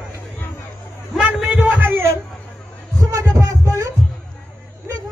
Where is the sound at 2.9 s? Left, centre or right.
Right.